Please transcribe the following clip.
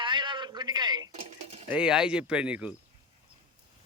గుండెకాయ. ఏయ్, హాయ్ చెప్పాడు నీకు.